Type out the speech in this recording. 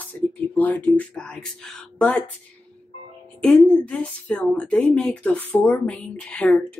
City people are douchebags. But in this film, they make the four main characters.